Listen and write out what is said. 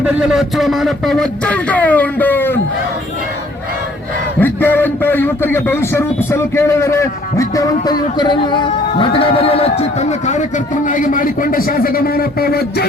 ಬರೆಯಲು ಹಚ್ಚುವ Manappa Vajjal down down. ವಿದ್ಯಾವಂತ ಯುವಕರಿಗೆ ಭವಿಷ್ಯ ರೂಪಿಸಲು ಕೇಳಿದರೆ ವಿದ್ಯಾವಂತ ಯುವಕರನ್ನು ಮಟಕ ಬರೆಯಲು ಹಚ್ಚಿ ತನ್ನ ಕಾರ್ಯಕರ್ತರನ್ನಾಗಿ ಮಾಡಿಕೊಂಡ ಶಾಸಕ ಮಾನಪ್ಪ ವಜ್ಜಲ್.